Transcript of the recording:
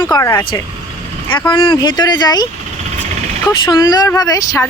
করা আছে। এখন ভেতরে যাই, খুব সুন্দরভাবে সাজা।